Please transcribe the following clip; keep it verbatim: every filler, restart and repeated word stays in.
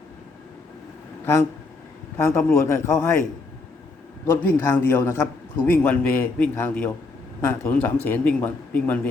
ทาง ทางตำรวจเนี่ยเขาให้ รถวิ่งทางเดียวนะครับ คือวิ่งวันเววิ่งทางเดียวนะถนนสามเสนวิ่งวันวิ่งวันเว